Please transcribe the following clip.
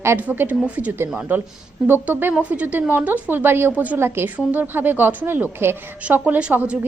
Advocate Mofizuddin মণ্ডল। বক্তব্যে মফিজউদ্দিন মণ্ডল ফুলবাড়িয়া উপজেলাকে সুন্দরভাবে গঠনের লক্ষ্যে সকলের সহযোগিতা।